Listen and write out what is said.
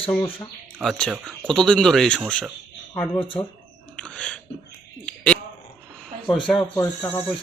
সমস্যা। আচ্ছা, কতদিন ধরে এই সমস্যা? 8 বছর। টাকা পয়সা।